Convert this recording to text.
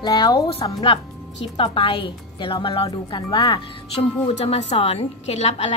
แล้วสำหรับคลิปต่อไป เดี๋ยวเรามารอดูกันว่าชมพูจะมาสอนเคล็ดลับอะไร